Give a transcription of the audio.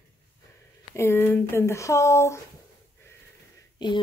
And then the hall.